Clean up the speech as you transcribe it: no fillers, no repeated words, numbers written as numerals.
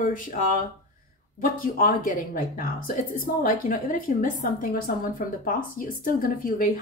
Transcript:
what you are getting right now. So it's more like, you know, even if you miss something or someone from the past, you're still going to feel very